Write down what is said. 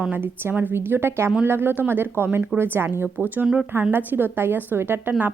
রওনা দিচ্ছি। আমার ভিডিওটা কেমন লাগলো তোমাদের কমেন্ট করে জানিও। প্রচণ্ড ঠান্ডা ছিল, তাই আর সোয়েটারটা না।